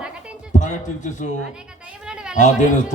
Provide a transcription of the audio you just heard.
ప్రకటించుచు. అనేక దయ్యములను. దేవుని.